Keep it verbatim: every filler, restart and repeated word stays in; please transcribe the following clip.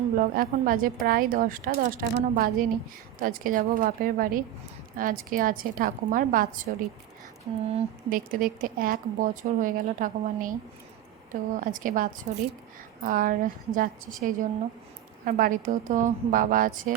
Blog. এখন বাজে প্রায় দশটা, দশটা এখনও বাজেনি। তো আজকে যাব বাপের বাড়ি। আজকে আছে ঠাকুমার বাৎসরিক। দেখতে দেখতে এক বছর হয়ে গেল ঠাকুমা নেই, তো আজকে বাৎসরিক আর যাচ্ছি সেই জন্য। আর বাড়িতেও তো বাবা আছে।